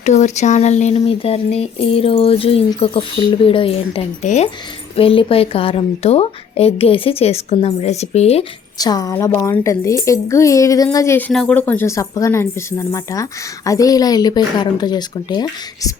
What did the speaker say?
To our channel. నేను మీ ధరణి. ఈరోజు ఇంకొక ఫుల్ వీడియో ఏంటంటే వెల్లిపాయ కారంతో ఎగ్ వేసి చేసుకుందాం. రెసిపీ చాలా బాగుంటుంది. ఎగ్ ఏ విధంగా చేసినా కూడా కొంచెం సప్పగానే అనిపిస్తుంది అనమాట. అదే ఇలా ఎల్లిపాయ కారంతో చేసుకుంటే.